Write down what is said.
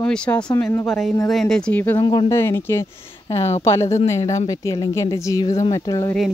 വിശ്വാസം എന്ന് പറയുന്നത് എന്റെ ജീവിതം കൊണ്ട് എനിക്ക് പലതും നേടാൻ പറ്റി, അല്ലെങ്കിൽ എന്റെ ജീവിതം മറ്റുള്ളവരെ.